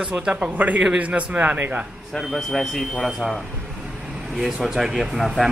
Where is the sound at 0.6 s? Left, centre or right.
Right.